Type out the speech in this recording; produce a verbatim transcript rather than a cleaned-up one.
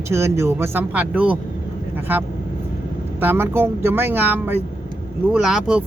เชิญอยู่มาสัมผัสดู นะครับ แต่มันคงจะไม่งามไป หรูหราเพอร์